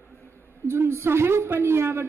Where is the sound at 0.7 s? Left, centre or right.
Right.